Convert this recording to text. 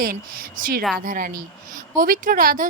Shri Radharani. পবিত্র রাধা।